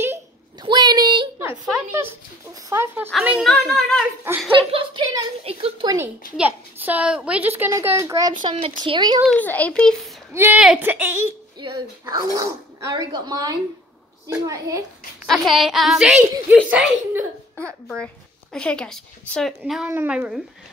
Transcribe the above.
20. No, 5 plus 5 plus I mean, no. 10 plus 10 equals 20. Yeah, so we're just gonna go grab some materials, AP. Yeah, to eat. Yeah. I already got mine. See right here? See? Okay, You see? You see? Bruh. Okay, guys, so now I'm in my room.